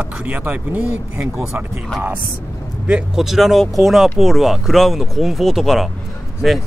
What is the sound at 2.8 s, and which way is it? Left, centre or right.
Speech, centre.